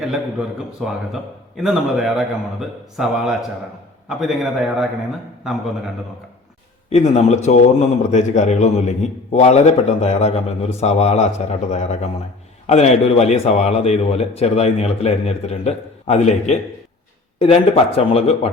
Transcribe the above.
എല്ലാ കൂട്ടുകാർക്കും സ്വാഗതം. ഇന്ന് നമ്മൾ തയ്യാറാക്കാൻ പോണത് സവാള അച്ചാറാണ്. അപ്പോൾ ഇതെങ്ങനെ തയ്യാറാക്കണേന്ന് നമുക്കൊന്ന് കണ്ടു നോക്കാം. ഇന്ന് നമ്മൾ ചോറിനൊന്നും പ്രത്യേകിച്ച് കറികളൊന്നും ഇല്ലെങ്കിൽ വളരെ പെട്ടെന്ന് തയ്യാറാക്കാൻ പറ്റുന്ന ഒരു സവാള അച്ചാറായിട്ട് തയ്യാറാക്കാൻ പോണേ. അതിനായിട്ട് ഒരു വലിയ സവാള ദേ ഇതുപോലെ ചെറുതായി നീളത്തിൽ അരിഞ്ഞെടുത്തിട്ടുണ്ട്. അതിലേക്ക് 2 പച്ചമുളക്.